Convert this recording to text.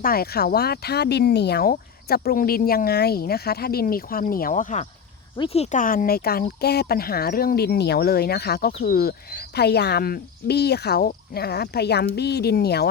ต่ายค่ะว่าถ้าดินเหนียวจะปรุงดินยังไงนะคะ ถ้าดินมีความเหนียวอะค่ะ วิธีการในการแก้ปัญหาเรื่องดินเหนียวเลยนะคะ ก็คือพยายามบี้เขานะคะพยายามบี้ดินเหนียว